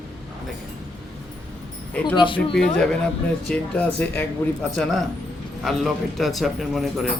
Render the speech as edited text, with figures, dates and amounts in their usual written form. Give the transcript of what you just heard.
দেখেন, এটা আপনি পেয়ে যাবেন। আপনার চেনটা আছে 1 ভরি 5 আনা, আর লকেটটা আছে আপনার মনে করেন।